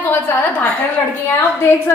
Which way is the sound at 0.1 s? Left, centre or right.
Left.